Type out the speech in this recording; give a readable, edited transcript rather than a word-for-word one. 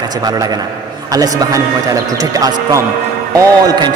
কাছে ভালো লাগে না। Allah Subhanahu wa Ta'ala protect us from all kinds.